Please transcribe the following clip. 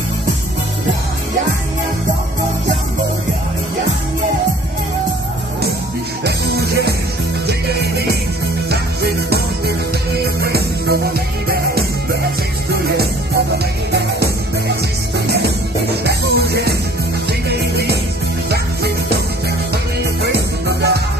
Když nemůžeš, přidej víc, zakřič prostě plný pryč, toto nejde, neexistuje, toto nejde, neexistuje. Když nemůžeš, přidej víc, zakřič prostě plný pryč, no dá.